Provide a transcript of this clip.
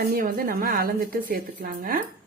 தண்ணியை வந்து நம்ம அளந்துட்டு சேர்த்துக்கலாங்க.